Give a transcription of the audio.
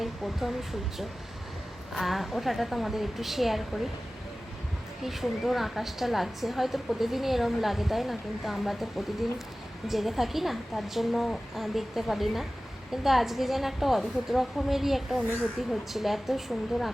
প্রথম সূর্য ওঠাটা তোমাদের একটু শেয়ার করি। কি সুন্দর আকাশটা লাগছে। হয়তো প্রতিদিনই এরম লাগে, তাই না? কিন্তু আমরা তো প্রতিদিন জেগে থাকি না, তার জন্য দেখতে পারি না। কিন্তু আজকে যেন একটা অদ্ভুত রকমেরই একটা অনুভূতি হচ্ছিলো, এত সুন্দর।